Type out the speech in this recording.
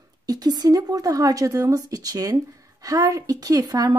İkisini burada harcadığımız için her iki